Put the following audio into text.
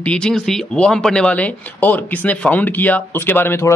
Teachings थी वो हम पढ़ने वाले हैं, और किसने फाउंड किया उसके बारे में थोड़ा।